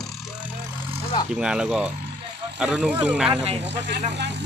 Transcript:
ทีมงานแล้วก็ อารนุงตุงนางครับผม